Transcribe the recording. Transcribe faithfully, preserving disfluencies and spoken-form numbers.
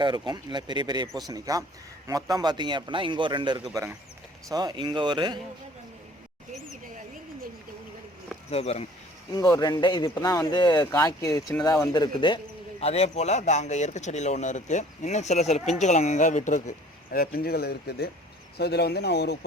இருக்கும். இல்லை பெரிய பெரிய பூசணிக்காய். மொத்தம் பார்த்தீங்க அப்படின்னா இங்கே ஒரு ரெண்டு இருக்குது பாருங்கள். ஸோ இங்கே ஒரு ஸோ பாருங்கள், இங்கே ஒரு ரெண்டு. இது இப்போ தான் வந்து காய்க்கு சின்னதாக வந்துருக்குது. அதே போல் அது அங்கே எருக்கு செடியில் ஒன்று இருக்குது. இன்னும் சில சில பிஞ்சுகள் அங்கங்கே விட்டுருக்கு, நிறைய பிஞ்சுகள் இருக்குது. ஸோ இதில் வந்து நான் ஒரு.